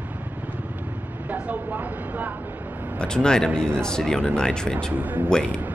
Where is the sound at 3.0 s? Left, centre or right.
Centre.